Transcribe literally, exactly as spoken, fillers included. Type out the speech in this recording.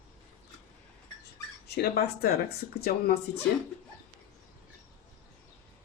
Şöyle bastırarak sıkıca olması için.